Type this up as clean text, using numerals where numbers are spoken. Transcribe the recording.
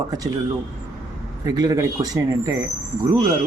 అక్క చెల్లెళ్ళు రెగ్యులర్గా క్వశ్చన్ ఏంటంటే, గురువు గారు.